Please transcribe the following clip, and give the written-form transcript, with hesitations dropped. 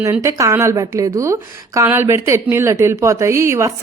అంటే కానాలు పెట్టలేదు. కానాలు పెడితే ఎటు నీళ్ళు అటు వెళ్ళిపోతాయి. ఈ వర్ష.